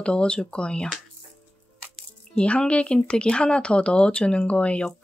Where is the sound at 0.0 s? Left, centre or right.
Centre.